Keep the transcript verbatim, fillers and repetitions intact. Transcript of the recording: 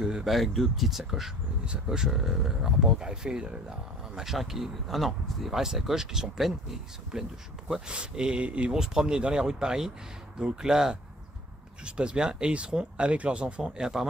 Euh, bah, avec deux petites sacoches. Des sacoches, euh, alors pas greffées d'un machin qui. Non, non, c'est des vraies sacoches qui sont pleines, et qui sont pleines de je sais pas quoi. Et, et ils vont se promener dans les rues de Paris. Donc là, tout se passe bien, et ils seront avec leurs enfants. Et apparemment,